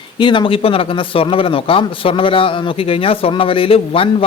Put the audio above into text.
ഇനി നമുക്കിപ്പോൾ നടക്കുന്ന സ്വർണ്ണവില നോക്കാം. സ്വർണ്ണവില നോക്കിക്കഴിഞ്ഞാൽ സ്വർണ്ണവിലയിൽ വൻ